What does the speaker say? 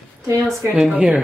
Daniel's scared in here.